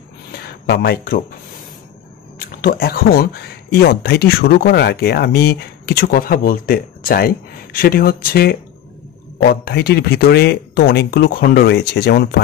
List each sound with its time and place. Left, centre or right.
0.5 s speech: left
2.3 s speech: left